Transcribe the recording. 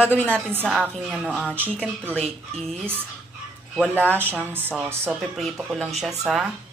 Gagawin natin sa aking chicken fillet is wala siyang sauce. So, piprito ko lang siya sa